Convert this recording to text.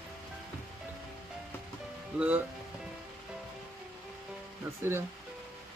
Look. Now see there?